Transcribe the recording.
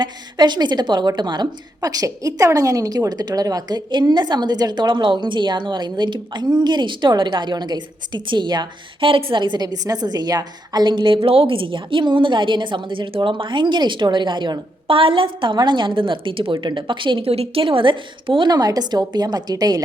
വിഷമിച്ചിട്ട് പുറകോട്ട് മാറും. പക്ഷേ ഇത്തവണ ഞാൻ എനിക്ക് കൊടുത്തിട്ടുള്ളൊരു വാക്ക്, എന്നെ സംബന്ധിച്ചിടത്തോളം വ്ളോഗിങ് ചെയ്യുക എന്ന് പറയുന്നത് എനിക്ക് ഭയങ്കര ഇഷ്ടമുള്ളൊരു കാര്യമാണ് ഗൈസ്. സ്റ്റിച്ച് ചെയ്യുക, ഹെയർ എക്സസറീസിന്റെ ബിസിനസ് ചെയ്യുക, അല്ലെങ്കിൽ വ്ളോഗ് ചെയ്യുക, ഈ മൂന്ന് കാര്യം എന്നെ സംബന്ധിച്ചിടത്തോളം ഭയങ്കര ഇഷ്ടമുള്ളൊരു കാര്യമാണ്. പല തവണ ഞാനിത് നിർത്തിയിട്ട് പോയിട്ടുണ്ട്. പക്ഷേ എനിക്ക് ഒരിക്കലും അത് പൂർണ്ണമായിട്ട് സ്റ്റോപ്പ് ചെയ്യാൻ പറ്റിയിട്ടേ ഇല്ല.